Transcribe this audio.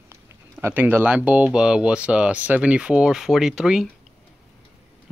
I think the light bulb was 7443.